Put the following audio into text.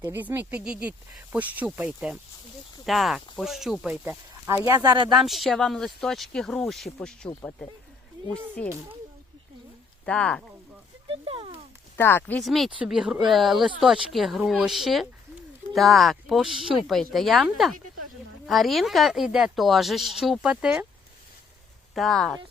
Візьміть, підійдіть, пощупайте. Так, пощупайте. А я зараз дам ще вам листочки груші пощупати. Усім. Так. Так, візьміть собі листочки груші. Так, пощупайте. Я вам дам. Арінка йде теж щупати. Так.